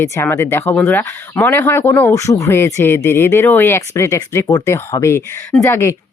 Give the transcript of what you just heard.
আমাদের। দেখো বন্ধুরা, মনে হয় কোনো অসুখ হয়েছে এদেরও ওই এক্সপ্রে টেক্সপ্রে করতে হবে। যাগে।